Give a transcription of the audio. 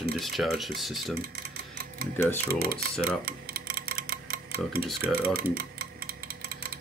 And discharge the system. It goes through all its setup. So I can just go, I can